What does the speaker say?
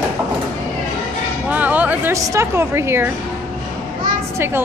Wow, oh, they're stuck over here. Let's take a